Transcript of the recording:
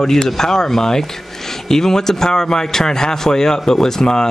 Would use a PowerMic, even with the PowerMic turned halfway up, but with my